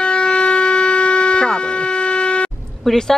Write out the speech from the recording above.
Probably. We decided